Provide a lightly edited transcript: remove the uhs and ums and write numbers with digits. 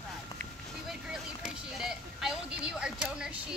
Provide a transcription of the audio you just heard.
We would greatly appreciate it. I will give you our donor sheet.